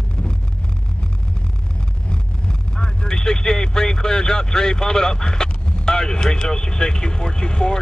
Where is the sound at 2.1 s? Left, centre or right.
Left.